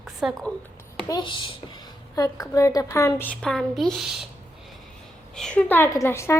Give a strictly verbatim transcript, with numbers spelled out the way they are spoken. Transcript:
Kısa kollu giymiş. Ayakkabıları da pembiş pembiş. Şurada arkadaşlar.